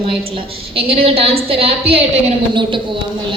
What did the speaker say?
ആയിട്ടുള്ള എങ്ങനെ dance therapy ആയിട്ട് എങ്ങനെ മുന്നോട്ട് പോകാം എന്നുള്ള.